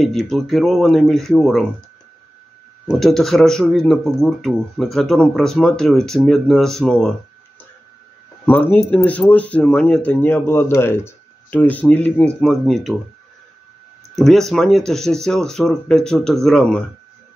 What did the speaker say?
Меди, плакированной мельхиором. Вот это хорошо видно по гурту, на котором просматривается медная основа. Магнитными свойствами монета не обладает, то есть не липнет к магниту. Вес монеты 6,45 грамма.